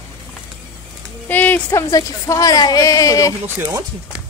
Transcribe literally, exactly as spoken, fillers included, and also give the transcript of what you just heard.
E estamos aqui fora. E... É um rinoceronte?